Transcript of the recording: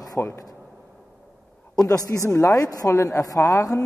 Folgt. Und aus diesem leidvollen Erfahren